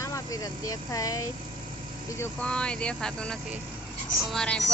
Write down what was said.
રામાપીર જ દેખાય, બીજું કઈ દેખાતું નથી. અમારે.